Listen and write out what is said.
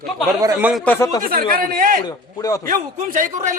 बरोबर आहे. मग तसं तसं तुम्ही सरकार आहे ना हे. पुढे पुढे वा थोडं. हे हुकुमशाही करू राहिले.